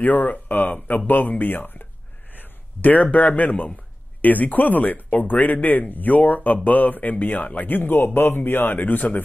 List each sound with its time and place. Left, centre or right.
0.0 s a man's voice: left